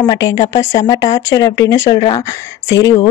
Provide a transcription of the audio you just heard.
மாட்டேன், எங்க அப்பா செம்ம டார்ச்சர் அப்படின்னு சொல்றான். சரி.